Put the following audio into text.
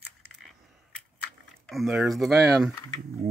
And there's the van.